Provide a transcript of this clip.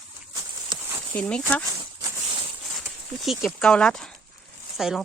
เห็นไหมคะ วิธีเก็บเกาลัด ใส่รอง